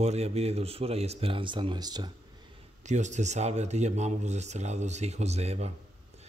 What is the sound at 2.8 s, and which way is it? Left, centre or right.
Speech, right.